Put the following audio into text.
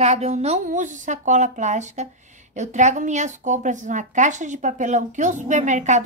Eu não uso sacola plástica. Eu trago minhas compras na caixa de papelão que o supermercado